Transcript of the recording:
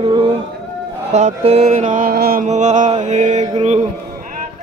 Satnam Waheguru.